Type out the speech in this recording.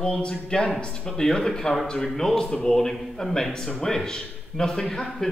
Warns against, but the other character ignores the warning and makes a wish. Nothing happens.